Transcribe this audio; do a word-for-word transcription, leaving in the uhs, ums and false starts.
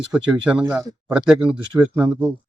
తీసుకొచ్చే విషయంగా ప్రత్యేకంగా దృష్టి పెట్టినందుకు.